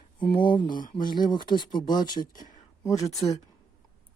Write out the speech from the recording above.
Умовно, можливо, хтось побачить, може, це.